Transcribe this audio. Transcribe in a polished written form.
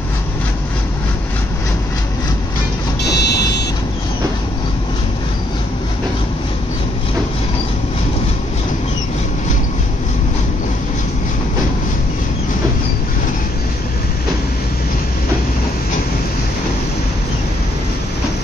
(no speech)